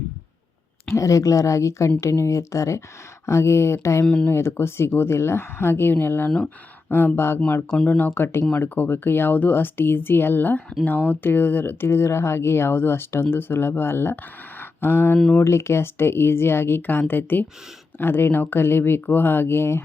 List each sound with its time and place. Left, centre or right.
0.9 s speech: left
4.0 s speech: centre
4.3 s speech: left
6.3 s speech: centre
6.9 s speech: left
14.6 s a sound: left
15.4 s speech: left